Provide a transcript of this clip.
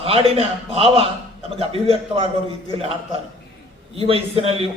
ಹಾಡಿನ ಭಾವ ನಮಗೆ ಅಭಿವ್ಯಕ್ತವಾಗುವ ರೀತಿಯಲ್ಲಿ ಹಾಡ್ತಾರೆ. ಈ ವಯಸ್ಸಿನಲ್ಲಿ.